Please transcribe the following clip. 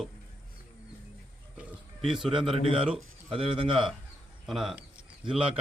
P Surender Reddy గారు, అదేవిధంగా మన జిల్లా.